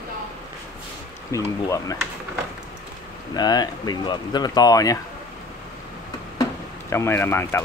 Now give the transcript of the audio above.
Bình bủm này. Đấy, bình bủm rất là to nhá. Trong này là màng tạo.